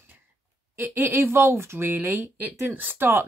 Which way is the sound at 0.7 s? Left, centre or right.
Right.